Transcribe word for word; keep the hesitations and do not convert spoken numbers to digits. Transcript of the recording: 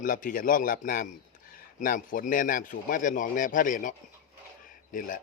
ำหรับที่จะรองรับน้ำ น้ำฝนแน่น้ำสูบมาแต่หนองแน่พระเรนเนาะ นี่แหละ